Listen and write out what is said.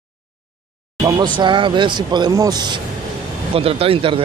Vamos a ver si podemos contratar internet.